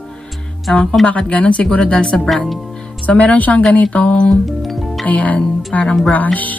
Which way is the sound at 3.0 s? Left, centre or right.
Left.